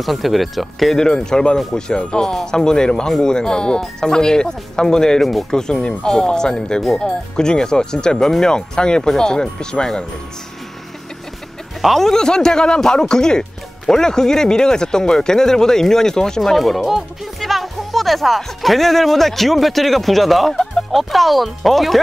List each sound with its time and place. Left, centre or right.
0.0 s speech: centre
0.9 s speech: centre
11.8 s speech: centre
12.1 s speech: centre
16.3 s speech: centre